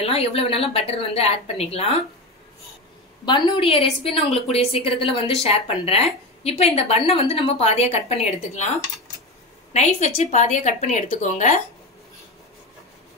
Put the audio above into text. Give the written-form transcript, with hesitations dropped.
எவ்வளோ வேணாலும் பட்டர் வந்து ஆட் பண்ணிக்கலாம். பன்னுடைய ரெசிபி நான் உங்களுக்கு கூடிய சீக்கிரத்தில் வந்து ஷேர் பண்ணுறேன். இப்போ இந்த பன்னை வந்து நம்ம பாதியாக கட் பண்ணி எடுத்துக்கலாம். நைஃப் வச்சு பாதியாக கட் பண்ணி எடுத்துக்கோங்க.